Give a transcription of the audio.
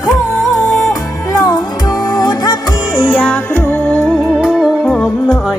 คู่ ลองดูถ้าพี่อยากรู้ หอมหน่อย